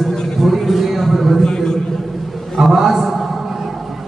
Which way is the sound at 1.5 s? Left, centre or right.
Centre.